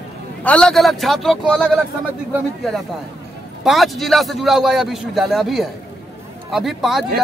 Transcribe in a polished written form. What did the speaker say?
अलग अलग छात्रों को अलग अलग समय दिग्भ्रमित किया जाता है। 5 जिला से जुड़ा हुआ यह विश्वविद्यालय अभी है, अभी 5 जिला।